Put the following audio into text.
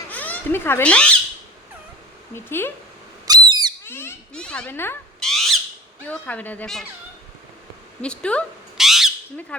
তুমি খাবে না মিঠি? তুমি খাবে না? কেউ খাবে না। দেখো মিষ্টু, তুমি খাবে।